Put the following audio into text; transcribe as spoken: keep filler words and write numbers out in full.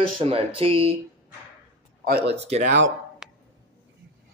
And then T. Alright, let's get out.